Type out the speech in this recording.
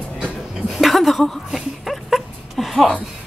The whole thing.